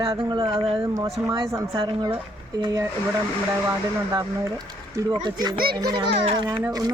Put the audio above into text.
അതായത് മോശമായ സംസാരങ്ങൾ ഇവിടെ നമ്മുടെ വാർഡിലുണ്ടായിരുന്നവർ ഇടുകയൊക്കെ ചെയ്തു. അതിന് ഞാൻ ഒന്നും.